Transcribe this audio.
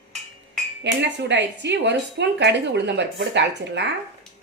எண்ணெய் சூடாயிடுச்சு. ஒரு ஸ்பூன் கடுகு உளுந்தம்பருப்பு போட்டு தாளிச்சிடலாம்.